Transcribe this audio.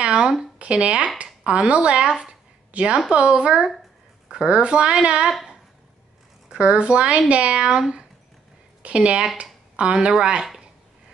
Down, connect on the left, jump over, curve line up, curve line down, connect on the right.